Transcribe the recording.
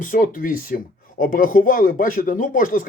708. Обрахували, бачите, ну, можна сказати.